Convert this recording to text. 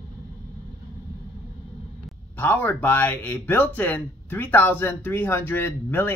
Powered by a built-in 3300 mAh